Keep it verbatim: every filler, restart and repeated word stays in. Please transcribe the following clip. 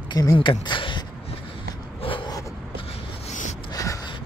Que me encanta.